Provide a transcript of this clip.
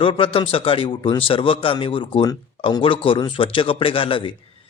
सर्वप्रथम सकाळी उठून सर्व कामे उरकून अंघोळ करून स्वच्छ कपडे घालावे.